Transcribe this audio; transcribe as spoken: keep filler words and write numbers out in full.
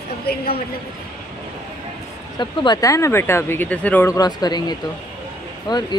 सबको इनका मतलब पता। सबको बताया ना बेटा अभी कि जैसे रोड क्रॉस करेंगे तो। और।